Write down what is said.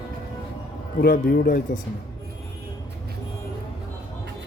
পুরা ভিউটা আইতাছে না।